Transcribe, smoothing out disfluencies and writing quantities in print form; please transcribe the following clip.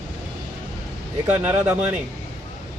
एका नराधमाने.